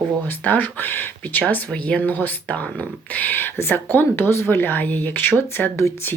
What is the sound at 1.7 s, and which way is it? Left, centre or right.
Speech, left.